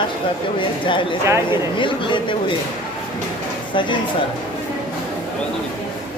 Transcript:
करते हुए, चाय लेते हुए, मिल्क लेते हुए सचिन सर।